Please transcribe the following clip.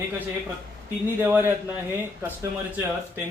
हे कसे हे तिन्ही देवारे आहेत ना, हे कस्टमरचे आहेत.